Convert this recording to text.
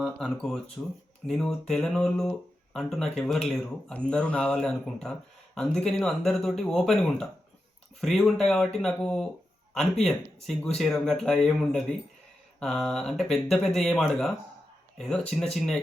అనుకోవచ్చు. నేను తెలియనోళ్ళు అంటూ నాకు ఎవరు లేరు, అందరూ నా వాళ్ళే అనుకుంటా. అందుకే నేను అందరితోటి ఓపెన్గా ఉంటా, ఫ్రీగా ఉంటా. కాబట్టి నాకు అనిపించదు సిగ్గు శరం గట్లా ఏముండదు. అంటే పెద్ద పెద్ద ఏం అడగా, ఏదో చిన్న చిన్న.